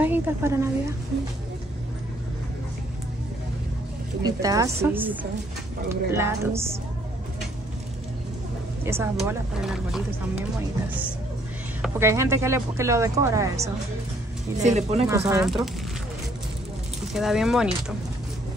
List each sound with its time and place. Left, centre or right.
0.0 s a woman's voice: centre
4.2 s speech: centre
8.8 s speech: centre
11.8 s speech: centre
14.6 s speech: right
15.0 s speech: centre
17.1 s speech: centre